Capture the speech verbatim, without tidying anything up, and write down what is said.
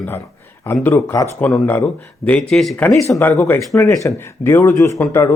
ఉన్నారు, అందరూ కాచుకొని ఉన్నారు. దయచేసి కనీసం దానికి ఒక ఎక్స్ప్లెనేషన్, దేవుడు చూసుకుంటాడు.